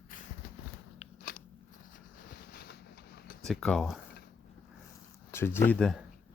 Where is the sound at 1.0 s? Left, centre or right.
Left.